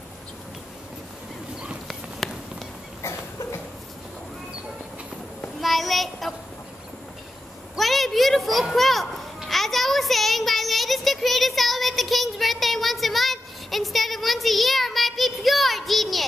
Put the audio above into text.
What a beautiful quilt. As I was saying, my latest decree to celebrate the king's birthday once a month instead of once a year might be pure genius.